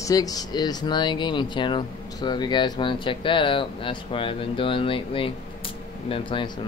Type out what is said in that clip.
6 is my gaming channel, so if you guys want to check that out, that's what I've been doing lately. I've been playing some